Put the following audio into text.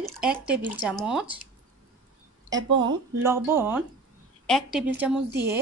1 table চামচ এবং লবণ 1 টেবিল চামচ দিয়ে।